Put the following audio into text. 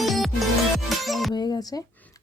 পুজো প্রায় হয়ে গেছে।